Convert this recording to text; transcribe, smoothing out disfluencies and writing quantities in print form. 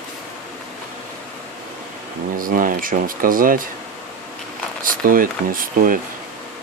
Не знаю, о чем сказать. Стоит, не стоит.